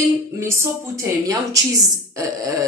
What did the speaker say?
In Mesopotamia, which is